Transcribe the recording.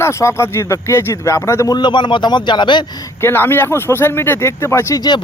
না শওকত জিতবে, কে জিতবে? আপনাদের মূল্যবান মতামত জানাবেন। কেন আমি এখন সোশ্যাল মিডিয়ায় দেখতে পাচ্ছি যে।